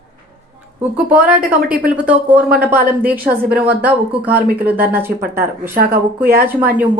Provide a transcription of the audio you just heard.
ఉక్కు పోరాట కమిటీ పిలుపుతో కూర్మన్నపాలెం దీక్షా శిబిరం వద్ద ఉక్కు కార్మికులు ధర్నా చేపట్టారు. విశాఖ ఉక్కు యాజమాన్యం